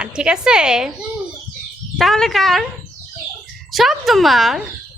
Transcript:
ঠিক আছে? তাহলে কার? সব তোমার।